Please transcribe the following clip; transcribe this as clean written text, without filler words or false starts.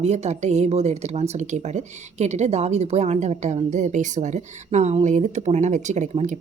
அபியத்தார்ட்ட ஏபோதை எடுத்துகிட்டு வான்னு சொல்லி கேட்பார். கேட்டுட்டு தாவீது போய் ஆண்டவர்கிட்ட வந்து பேசுவார். நான் அவங்கள எதிர்த்து போனேன்னா வெற்றி கிடைக்குமான்னு கேட்பார்.